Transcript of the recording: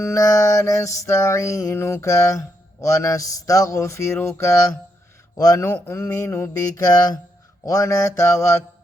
نستعينك ونستغفرك ونؤمن بك ونتوكل.